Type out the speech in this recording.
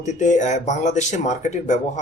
বাংলাদেশে মার্কেটের ব্যবহার।